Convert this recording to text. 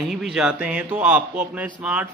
कहीं भी जाते हैं तो आपको अपने स्मार्ट।